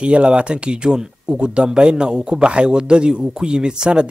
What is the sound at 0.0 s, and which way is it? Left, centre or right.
Speech, right.